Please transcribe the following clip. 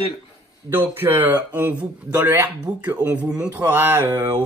Donc, dans le artbook, on vous montrera.